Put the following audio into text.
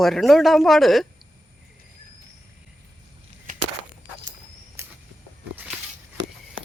ഒരെണ്ണം ഇടാൻ പാട്.